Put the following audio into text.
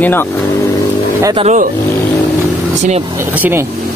Ini no. Taruh sini, ke sini.